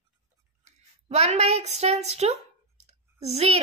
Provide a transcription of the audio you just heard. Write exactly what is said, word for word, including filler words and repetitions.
one by x tends to zero.